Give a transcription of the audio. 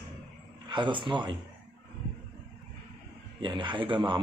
حاجة صناعي، يعني حاجة معمولة.